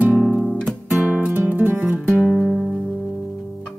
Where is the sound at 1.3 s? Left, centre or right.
Right.